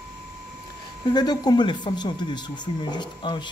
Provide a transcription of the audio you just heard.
Regardez comment les femmes sont en train de souffrir, mais juste en.